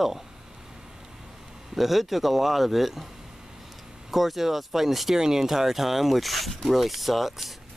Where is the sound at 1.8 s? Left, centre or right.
Centre.